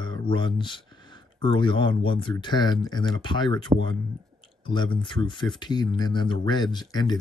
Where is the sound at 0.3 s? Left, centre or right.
Centre.